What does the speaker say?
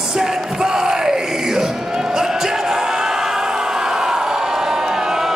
Sent by the Devil!